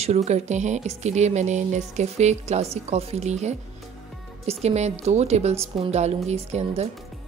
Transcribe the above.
शुरू करते हैं। इसके लिए मैंने Nescafe classic coffee ली है। इसके मैं 2 टेबलस्पून डालूंगी इसके अंदर।